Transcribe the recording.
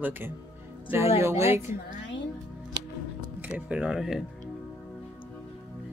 Looking. Now you're awake. That's mine. Okay, put it on her head.